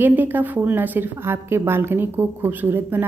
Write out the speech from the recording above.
गेंदे का फूल न सिर्फ आपके बालकनी को खूबसूरत बना।